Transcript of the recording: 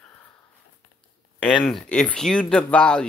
And if you devalue